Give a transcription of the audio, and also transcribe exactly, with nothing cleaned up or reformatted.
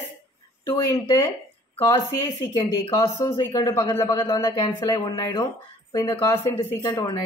Two into cos A secant A. காசும் சீக்கண்ட்டும் பக்கத்தில் பக்கத்தில் வந்தால் கேன்சல் ஆகி ஒன் ஆகிடும். இப்போ இந்த cos into secant one.